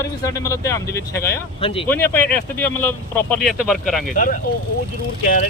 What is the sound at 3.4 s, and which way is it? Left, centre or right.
Speech, centre.